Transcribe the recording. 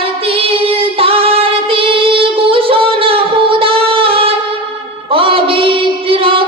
তিল তার তিল ঘোষণা খুদার পবিত্র।